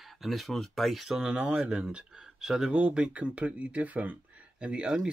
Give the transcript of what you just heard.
And this one's based on an island. So they've all been completely different. And the only